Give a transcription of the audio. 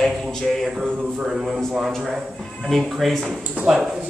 Thanking J. Edgar Hoover in women's lingerie. I mean, crazy. But